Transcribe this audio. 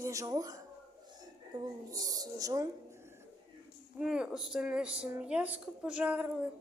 Свіжо. На вулиці свіжо. Ми остальне все м'яско пожарили.